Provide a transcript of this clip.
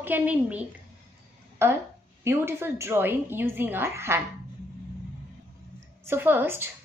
Can we make a beautiful drawing using our hand? So first,